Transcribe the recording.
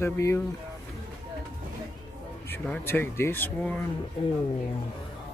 Should I take this one or?